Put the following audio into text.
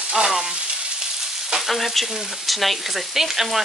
I'm gonna have chicken tonight because I think I want